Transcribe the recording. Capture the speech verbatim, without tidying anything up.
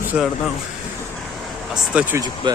Serdam. Hasta çocuk be.